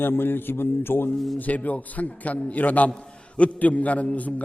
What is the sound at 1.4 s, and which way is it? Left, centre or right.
Speech, left.